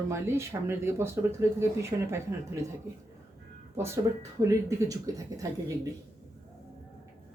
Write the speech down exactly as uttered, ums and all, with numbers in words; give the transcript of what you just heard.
Normally সামনের দিকে প্রস্রাবের থলি থাকে, পিছনে পায়খানার থলি থাকে। প্রস্রাবের থলির দিকে ঝুঁকে থাকে থার্টি ডিগ্রি।